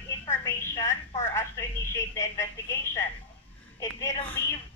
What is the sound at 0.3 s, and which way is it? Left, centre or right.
Telephone, centre.